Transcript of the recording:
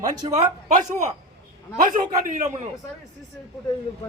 మనిషివా పశువా? పశువు కానీ. ఒకసారి సీసీ ఫుటేజ్.